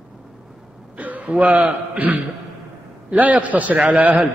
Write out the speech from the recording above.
ولا يقتصر على أهل.